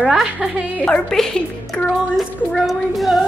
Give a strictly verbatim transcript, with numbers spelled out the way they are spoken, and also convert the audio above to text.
Right, our baby girl is growing up.